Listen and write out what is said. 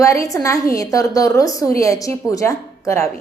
रविवारीच नाही तर दररोज सूर्याची पूजा करावी.